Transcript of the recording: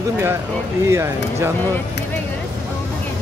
Ya iyi yani canlı. Seyrettiğime göre siz uğurlu.